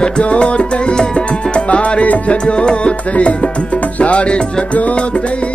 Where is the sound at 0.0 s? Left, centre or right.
Left.